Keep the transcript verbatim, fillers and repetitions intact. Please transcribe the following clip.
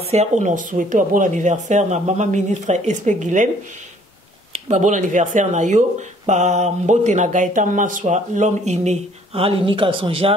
On souhaite un bon anniversaire na mama ministre S P Guylaine, ba bon anniversaire na yo, ba mbote na Gaëtan Maswa, l'homme inné, hein, l'unique à son genre.